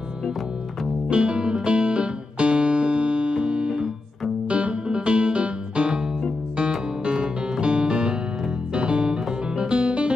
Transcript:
(no speech)